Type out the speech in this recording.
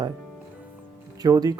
যদি।